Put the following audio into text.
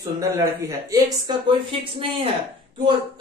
सुंदर लड़की है। एक्स का कोई फिक्स नहीं है कि वो।